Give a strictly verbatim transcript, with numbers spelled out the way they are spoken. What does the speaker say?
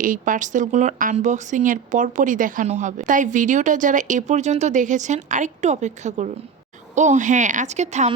এই পার্সেলগুলোর আনবক্সিংয়ের পরপরই দেখানো হবে। তাই ভিডিওটা যারা এ পর্যন্ত দেখেছেন, আরেকটু অপেক্ষা করুন। ও হ্যাঁ, আজকে।